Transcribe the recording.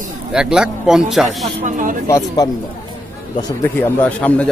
1,50,000 55। দর্শক দেখি আমরা সামনে।